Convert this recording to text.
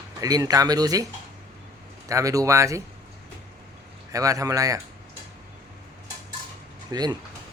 ไอรินตามไปดูสิ ตามไปดูวาสิ ไอ้วาทำอะไรอ่ะ ลิน